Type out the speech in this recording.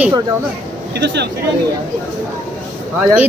जाओ ना। किधर से? हाँ यार।